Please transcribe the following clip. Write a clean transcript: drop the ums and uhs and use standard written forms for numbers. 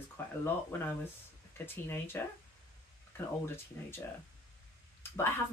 Quite a lot when I was like a teenager, like an older teenager. But I haven't.